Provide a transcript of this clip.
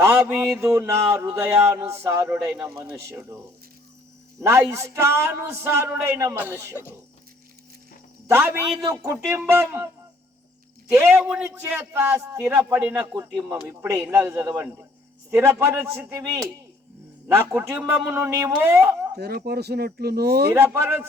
దావీదు నా హృదయానుసారుడైన మనుష్యుడు, నా ఇష్టానుసారుడైన మనుష్యుడు. దావీదు కుటుంబం దేవుని చేత స్థిరపడిన కుటుంబం. ఇప్పుడే ఇందాక చదవండి, స్థిరపరిచితివి నా కుటుంబమును నీవు స్థిరపరచునట్లును. స్థిరపరచ.